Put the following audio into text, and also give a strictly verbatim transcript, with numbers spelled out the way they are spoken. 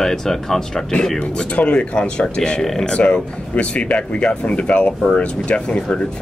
It's a construct issue. It's totally a construct issue. Yeah, yeah, yeah, okay. And so it was feedback we got from developers. We definitely heard it from.